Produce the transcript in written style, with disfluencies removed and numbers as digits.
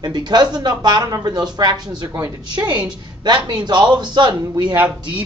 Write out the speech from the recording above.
And because the bottom number in those fractions are going to change, that means all of a sudden we have d.